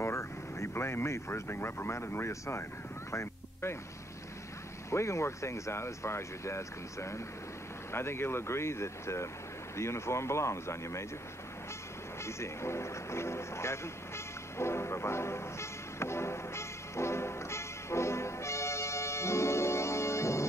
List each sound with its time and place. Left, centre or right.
0.0 s speech: left
3.1 s music: left
4.9 s speech: left
12.2 s music: left